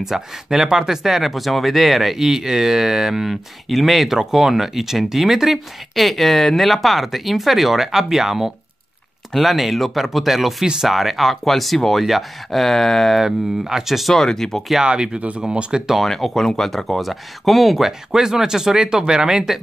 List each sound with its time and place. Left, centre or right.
0.0 s speech: centre
9.3 s speech: centre
13.2 s speech: centre
14.1 s speech: centre
14.8 s speech: right
16.0 s speech: centre